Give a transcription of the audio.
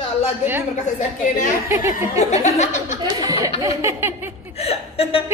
Allah, dembi markaas is arkeenaa.